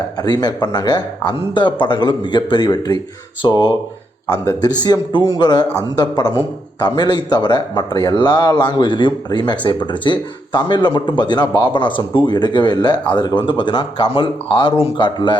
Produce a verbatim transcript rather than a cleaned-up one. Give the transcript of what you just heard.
Remake பண்ணாங்க. அந்த படங்களும் மிகப்பெரிய வெற்றி. ஸோ அந்த திருஷ்யம் டூங்கிற அந்த படமும் தமிழை தவிர மற்ற எல்லா லாங்குவேஜ்லேயும் ரீமேக் செய்யப்பட்டுருச்சு. தமிழில் மட்டும் பார்த்தீங்கன்னா பாபநாசம் டூ எடுக்கவே இல்லை. அதற்கு வந்து பார்த்தீங்கன்னா கமல் ஆர்வம் காட்டல.